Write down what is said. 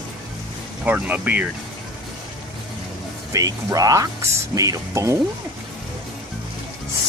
Pardon my beard. Fake rocks made of foam?